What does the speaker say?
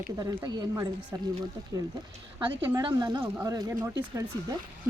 ಹಾಕಿದ್ದಾರೆ ಅಂತ ಏನು ಮಾಡಿದ್ರಿ ಸರ್ ನೀವು ಅಂತ ಕೇಳಿದೆ. ಅದಕ್ಕೆ ಮೇಡಮ್, ನಾನು ಅವರಿಗೆ ನೋಟಿಸ್ ಕಳಿಸಿದ್ದೆ.